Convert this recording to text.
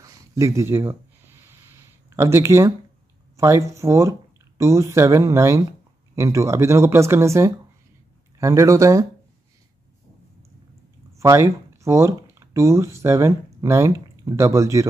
लिख दीजिएगा। अब देखिए 54279 इंटू, अभी दोनों को प्लस करने से 100 होता है, 5427900।